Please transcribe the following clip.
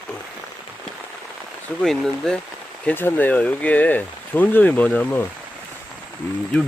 쓰고 있는데 괜찮네요. 여기에 좋은 점이 뭐냐면 요.